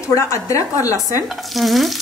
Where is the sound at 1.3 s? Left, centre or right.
Centre.